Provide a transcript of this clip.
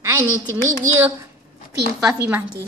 I need to meet you, pink fluffy monkey.